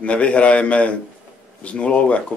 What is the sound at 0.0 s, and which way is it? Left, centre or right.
Speech, left.